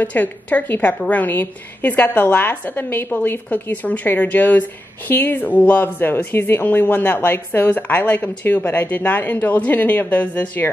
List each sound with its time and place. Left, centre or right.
0.0 s a woman's voice: left